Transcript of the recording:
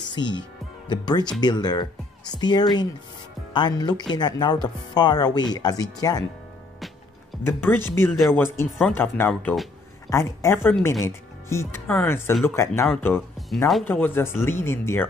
See the bridge builder staring and looking at Naruto far away as he can. The bridge builder was in front of Naruto, and every minute he turns to look at Naruto, Naruto was just leaning there.